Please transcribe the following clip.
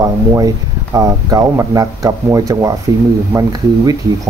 ว่างมวย เก๋าหมัดหนักกับมวยจังหวะฝีมือมันคือวิถีขอ